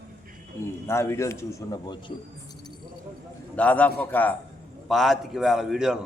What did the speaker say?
ఈ నా వీడియోలు చూసి ఉండకపోవచ్చు. దాదాపు ఒక 25,000 వీడియోలు.